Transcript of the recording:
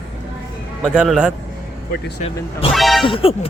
Magkano lahat? 47,000.